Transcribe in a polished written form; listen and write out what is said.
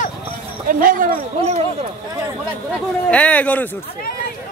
এই গরু ছুটছে।